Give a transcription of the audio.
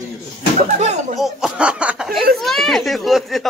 Boom! Oh. It flipped! It flipped it.